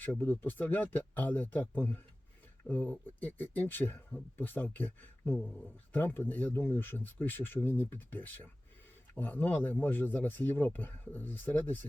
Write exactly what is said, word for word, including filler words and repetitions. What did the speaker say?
Ще будуть поставляти, але так інші поставки, ну, Трамп, я думаю, що скоріше, що він не підпише. А, ну, але може зараз і Європа зосередиться.